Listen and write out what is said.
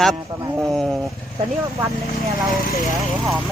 ประมาณ โอ้ ตอนนี้วันหนึ่งเนี่ยเราเหลือหัวหอม